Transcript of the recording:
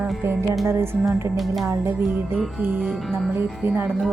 Paint ചെയ്യാനുള്ള reason എന്ന് പറഞ്ഞിട്ടുണ്ടെങ്കിൽ ആളുടെ വീട് ഈ നമ്മളിപ്പോൾ ഈ നടന്ന്.